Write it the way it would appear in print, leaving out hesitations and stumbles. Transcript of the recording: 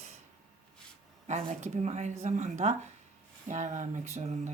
Ben rakibime aynı zamanda yer vermek zorundayım.